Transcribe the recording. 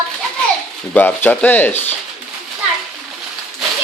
Babcia też. Babcia też. Tak.